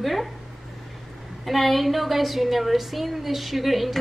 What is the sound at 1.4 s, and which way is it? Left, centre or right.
A woman's voice, centre.